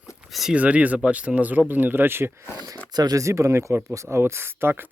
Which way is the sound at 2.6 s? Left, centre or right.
Right.